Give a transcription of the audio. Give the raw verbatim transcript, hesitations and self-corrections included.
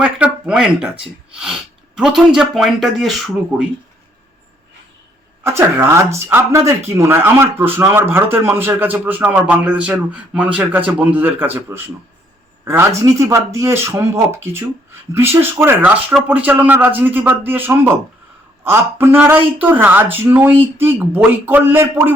একটা পয়েন্ট আছে। প্রথম যে পয়েন্টটা দিয়ে শুরু করি, আচ্ছা রাজ, আপনাদের কি মনে হয়? আমার প্রশ্ন, আমার ভারতের মানুষের কাছে প্রশ্ন, আমার বাংলাদেশের মানুষের কাছে, বন্ধুদের কাছে প্রশ্ন, রাজনীতি বাদ দিয়ে সম্ভব কিছু? বিশেষ করে রাষ্ট্র পরিচালনা রাজনীতি বাদ দিয়ে সম্ভব? আপনারাই তো রাজনৈতিক বৈকল্যের পরি।